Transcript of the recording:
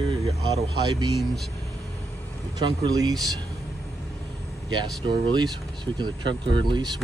Your auto high beams, your trunk release, gas door release. Speaking of the trunk release,